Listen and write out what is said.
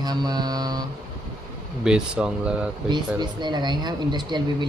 हम base song लगा कोई। बेस नहीं लगाएंगे हम, इंडस्ट्रियल बीबी।